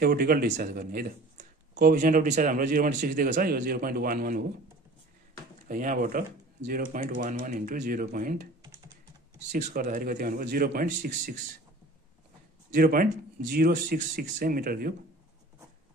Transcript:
Theoretical discharge गर्ने है त। Coefficient of discharge हाम्रो 0.6 दिएको छ, यो 0.11 हो। र यहाँबाट 0.11 into 0.6 गर्दाखेरि कति आउनुभयो? 0.66, 0.066 चाहिँ मिटर क्युब।